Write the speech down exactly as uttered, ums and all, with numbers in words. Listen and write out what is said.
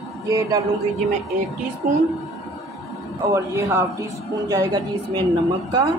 ये डालूँगी जी मैं एक टीस्पून और ये हाफ टी स्पून जाएगा जी इसमें नमक का।